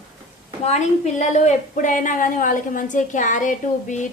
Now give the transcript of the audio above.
Morning పిల్లలు ఎప్పుడైనా కానీ వాళ్ళకి మంచిగా క్యారెట్, బీట్.